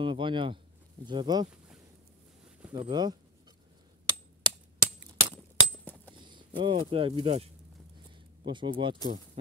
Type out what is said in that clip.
Planowania drzewa. Dobra. O, to jak widać poszło gładko.